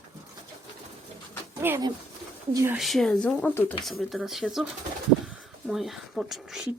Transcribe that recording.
Nie wiem, gdzie siedzą. O, tutaj sobie teraz siedzą. Moje pocztusiczki.